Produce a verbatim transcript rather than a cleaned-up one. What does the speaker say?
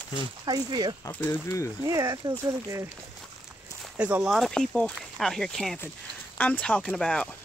Hmm. How you feel? I feel good. Yeah, it feels really good. There's a lot of people out here camping. I'm talking about